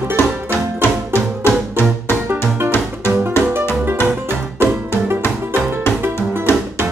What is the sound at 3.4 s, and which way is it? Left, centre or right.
Music, left.